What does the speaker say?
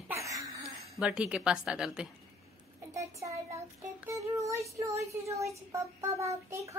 बरं ठीक आहे, पास्ता करते. आता छान लागते तर रोज रोज रोज पप्पा भाकरी.